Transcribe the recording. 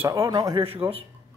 Oh, no, here she goes.